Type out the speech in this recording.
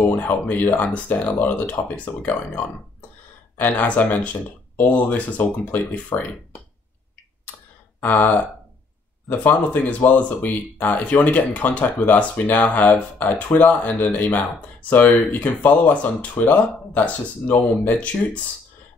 And helped me to understand a lot of the topics that were going on. And as I mentioned, all of this is all completely free. The final thing as well is that we, if you want to get in contact with us, we now have a Twitter and an email. So you can follow us on Twitter. That's just normal MedTutes.